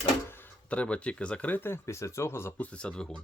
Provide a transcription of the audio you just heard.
Треба тільки закрити, після цього запуститься двигун.